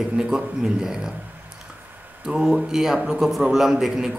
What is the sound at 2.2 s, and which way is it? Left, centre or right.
A man's voice, centre.